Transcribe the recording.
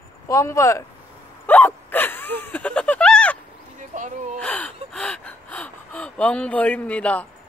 왕벌. 이제 바로 왕벌입니다.